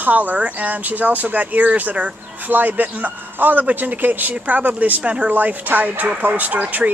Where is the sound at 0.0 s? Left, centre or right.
Right.